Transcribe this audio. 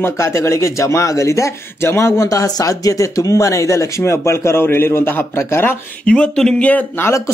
ಖಾತೆಗಳಿಗೆ ಜಮಾ ಆಗಲಿದೆ. ಜಮಾ ಆಗುವಂತಹ ಸಾಧ್ಯತೆ ತುಂಬಾನೇ ಇದೆ ಲಕ್ಷ್ಮೀ ಹೆಬ್ಬಾಳ್ಕರ್ ಅವರು ಹೇಳಿರುವಂತಹ ಪ್ರಕಾರ. ಇವತ್ತು ನಿಮಗೆ 4